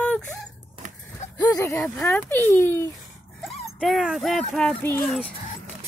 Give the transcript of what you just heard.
Who's a good puppy? They're all good puppies.